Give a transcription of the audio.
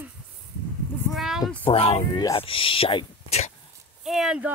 The brown spiders. Brown shite. And the